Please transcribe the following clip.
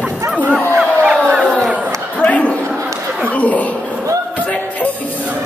Brent! Is that teeth?